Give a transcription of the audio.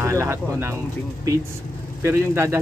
Lahat po ng page. Pero yung dadalhin